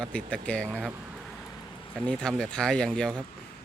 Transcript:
ก็ติดตะแกรงนะครับ คันนี้ทำแต่ท้ายอย่างเดียวครับ